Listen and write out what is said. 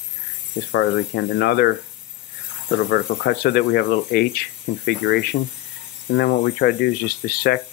As far as we can, another little vertical cut so that we have a little H configuration. And then what we try to do is just dissect.